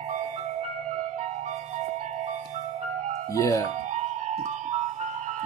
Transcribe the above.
Yeah.